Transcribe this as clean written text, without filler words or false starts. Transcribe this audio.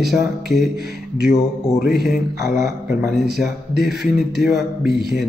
Que dio origen a la permanencia definitiva vigente.